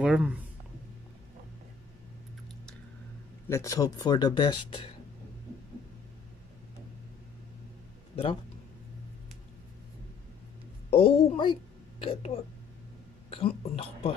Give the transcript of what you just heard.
Worm. Let's hope for the best. Drop. Oh my God. Wag kang una ko pa.